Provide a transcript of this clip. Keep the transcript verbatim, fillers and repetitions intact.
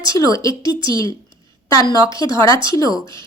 ছিল একটি চিল, তার নখে ধরা ছিল।